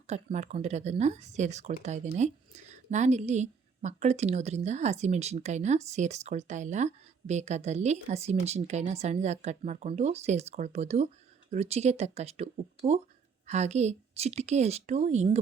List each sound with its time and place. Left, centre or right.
0.1 s speech: right